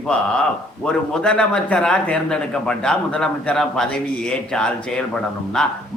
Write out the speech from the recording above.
இப்போ ஒரு முதலமைச்சராக தேர்ந்தெடுக்கப்பட்டால், முதலமைச்சராக பதவி ஏற்றால் செயல்படணும்னா